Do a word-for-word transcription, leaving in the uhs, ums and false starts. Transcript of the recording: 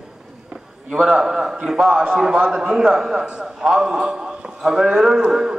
ಇವರ ಕೃಪಾ ಆಶೀರ್ವಾದದಿಂದ ಹಾಗೂ ಹಗಲಿರುಳು.